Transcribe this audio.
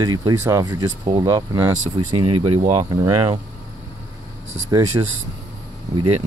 City police officer just pulled up and asked if we seen anybody walking around suspicious. We didn't.